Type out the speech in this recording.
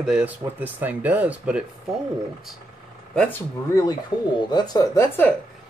This, what this thing does, but it folds. That's really cool. That's a.